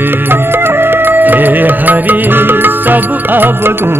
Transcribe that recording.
हे हरि सब अवगुण।